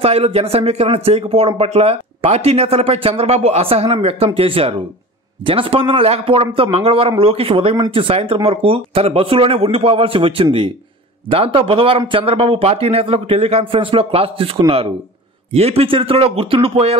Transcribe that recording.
స్థాయిలో జన సమీకరణ చేయకపోవడం పట్ల పార్టీ నేతలపై చంద్రబాబు అసహనం వ్యక్తం చేశారు. జనస్పందన లేకపోవడంతో మంగళవారం లోకేష్ ఉదయం నుంచి సాయంత్రం వరకు తన బస్సులోనే ఉండిపోవాల్సి వచ్చింది. దాంతో బుధవారం చంద్రబాబు పార్టీ నేతలకు టెలికాన్ఫరెన్స్ లో క్లాస్ తీసుకున్నారు. ఏపీ చరిత్రలో గుర్తుండిపోయేలా.